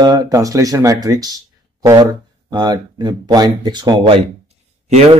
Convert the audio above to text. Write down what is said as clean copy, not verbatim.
Translation matrix for point x comma y. Here